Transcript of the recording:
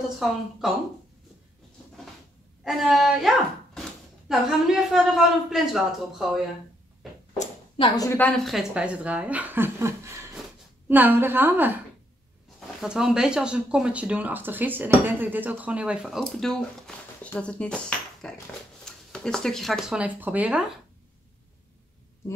Dat gewoon kan. En ja. Nou, dan gaan we nu even er gewoon een plenswater op gooien. Nou, ik was jullie bijna vergeten bij te draaien. Nou, daar gaan we. Ik ga het wel een beetje als een kommetje doen achter iets. En ik denk dat ik dit ook gewoon heel even open doe. Zodat het niet... Kijk, dit stukje ga ik het gewoon even proberen.